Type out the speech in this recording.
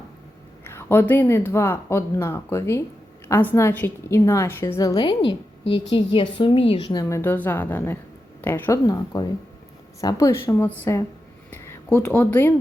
1 і 2 однакові, а значить, і наші зелені, які є суміжними до заданих, теж однакові. Запишемо це. Кут 1.